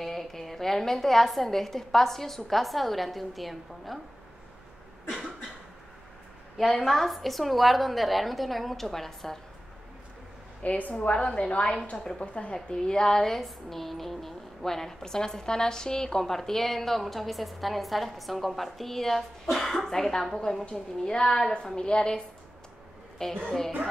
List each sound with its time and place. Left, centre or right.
0.0 s a woman's voice: centre
6.6 s a woman's voice: centre
10.6 s a woman's voice: left
11.1 s a woman's voice: left
12.6 s a woman's voice: centre
19.9 s a woman's voice: centre